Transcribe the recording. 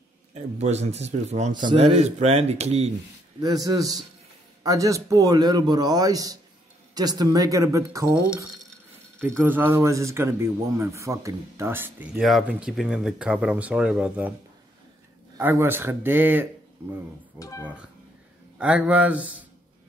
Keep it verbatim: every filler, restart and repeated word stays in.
It was anticipated for a long time. So- That is brandy clean. This is I just pour a little bit of ice just to make it a bit cold because otherwise it's gonna be warm and fucking dusty. Yeah, I've been keeping it in the cupboard. I'm sorry about that. Ek was gede oh, fuck, wag. Ek was.